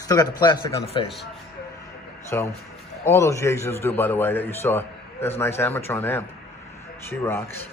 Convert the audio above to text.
Still got the plastic on the face. So all those Yaesus do, by the way, that you saw. There's a nice Amitron amp. She rocks.